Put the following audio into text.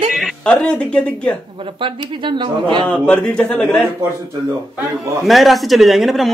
अरे दिख गया, दिख गया। प्रदीप ही जन लगो। हाँ, प्रदीप जैसा लग रहा है। परसों चल जाओ। नए रास्ते चले जाएंगे ना फिर हम।